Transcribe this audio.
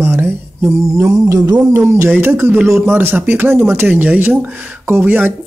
មកដែរខ្ញុំរួមខ្ញុំនិយាយទៅគឺវាលោតមកដោយសារពាក្យខ្លះខ្ញុំអត់ចេះនិយាយអញ្ចឹងក៏វាអាច។